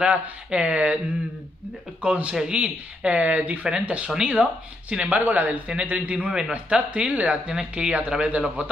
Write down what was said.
Conseguir diferentes sonidos. Sin embargo, la del CN39 no es táctil, la tienes que ir a través de los botones.